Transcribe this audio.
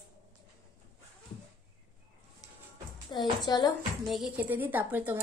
তাই চলো মেয়েকে খেতে দিই, তারপরে তোমার।